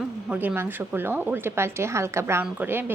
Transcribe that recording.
মুরগির মাংসগুলো উল্টে পাল্টে হালকা ব্রাউন করে।